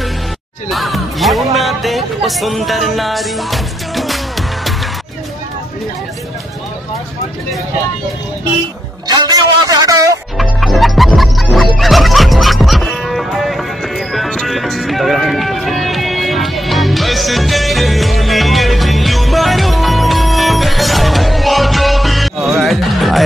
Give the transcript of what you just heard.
यूं ना देख ओ सुंदर नारी। जल्दी वहां से हटो। बस तेरे लिए।